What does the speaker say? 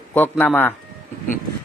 Kok nama.